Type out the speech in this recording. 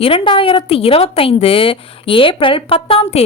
2025 April 10ஆம் தேதி.